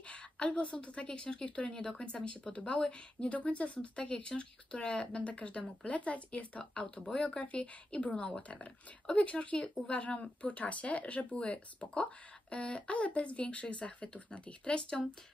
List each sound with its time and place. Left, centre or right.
0.1 s speech: left